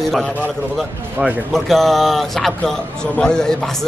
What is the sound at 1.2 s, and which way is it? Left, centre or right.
Speech, right.